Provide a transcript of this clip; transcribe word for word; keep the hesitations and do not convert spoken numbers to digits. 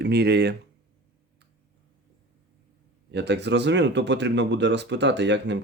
Міряє. Я так зрозумів, то потрібно буде розпитати, як ним.